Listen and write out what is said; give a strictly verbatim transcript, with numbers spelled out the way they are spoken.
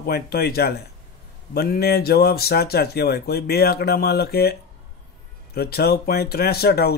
Point તોય ચાલે, બંને જવાબ સાચા જ કહેવાય. કોઈ બે આંકડામાં લખે તો છ પોઈન્ટ ત્રેસઠ આવવું.